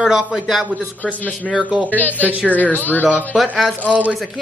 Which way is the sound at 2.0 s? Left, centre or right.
Left.